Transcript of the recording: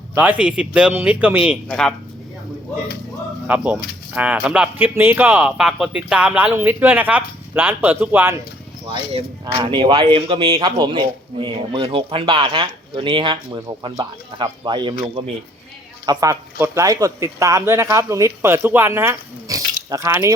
140เดิมลุงนิดก็มีนะครับ ครับผมสำหรับคลิปนี้ก็ฝากกดติดตามร้านลุงนิดด้วยนะครับ ร้านเปิดทุกวัน YM นี่ YM ก็มีครับผมนี่16,000 บาทฮะตัวนี้ฮะ16,000 บาทนะครับ YM ลุงก็มี ครับฝากกดไลค์กดติดตามด้วยนะครับลุงนิดเปิดทุกวันนะฮะ ราคานี้